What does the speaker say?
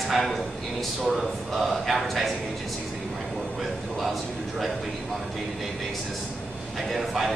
Time with any sort of advertising agencies that you might work with. It allows you to directly, on a day-to-day basis, identify the